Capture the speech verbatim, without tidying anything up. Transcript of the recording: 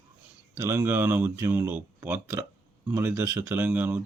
తెలంగాణ ఉద్యమంలో పాత్ర. మలిదశ తెలంగాణ.